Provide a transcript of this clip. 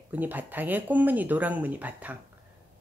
무늬 바탕에 꽃무늬 노랑무늬 바탕.